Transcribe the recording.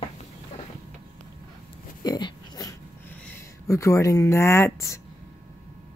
Yeah. Regarding that.